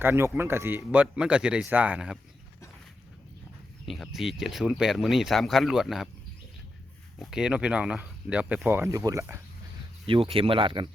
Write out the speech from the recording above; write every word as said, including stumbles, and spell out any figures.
การยกมันก็สิเบิดมันก็สิได้ซ่านะครับ นี่ครับ สี่เจ็ดศูนย์แปด มือนี้สามคันลวดนะครับ โอเคเนาะพี่น้องเนาะเดี๋ยวไปพอกันอยู่พุ่นละ อยู่เขมราชกัน